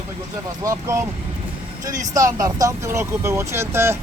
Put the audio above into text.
Tego drzewa z łapką, czyli standard. W tamtym roku było cięte.